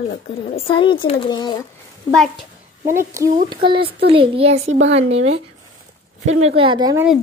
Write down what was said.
लग रहा है, सारे अच्छे लग रहे हैं यार। बट मैंने क्यूट कलर्स तो ले लिए ऐसी बहाने में, फिर मेरे को याद आया मैंने।